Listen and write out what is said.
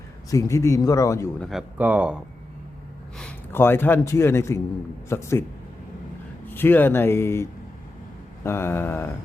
สิ่งที่ดีมันก็รออยู่นะครับ ก็ ขอให้ท่านเชื่อในสิ่งศักดิ์สิทธิ์ เชื่อใน